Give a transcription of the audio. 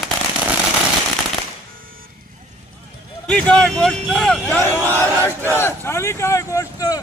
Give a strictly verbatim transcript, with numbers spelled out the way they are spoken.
झाली काय गोष्ट? जय महाराष्ट्र. झाली काय गोष्ट?